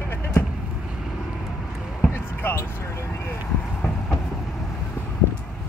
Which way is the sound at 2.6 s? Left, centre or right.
Left.